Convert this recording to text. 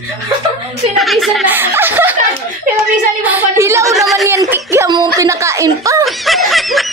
Pinawisan na. Pinawisan ni Papa na. Hilaw naman yan, kikiam mo, pinakain pa.